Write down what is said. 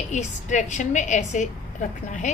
इस डायरेक्शन में ऐसे रखना है।